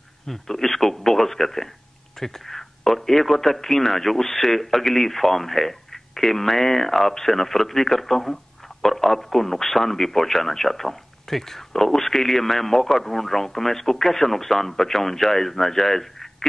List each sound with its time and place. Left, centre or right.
0.3 s speech: centre